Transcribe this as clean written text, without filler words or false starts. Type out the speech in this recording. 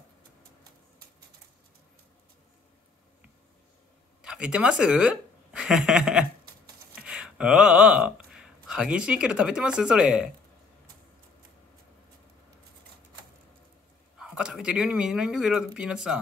食べてます？ああ、激しいけど食べてますそれ。なんか食べてるように見えないんだけど、ピーナッツさん。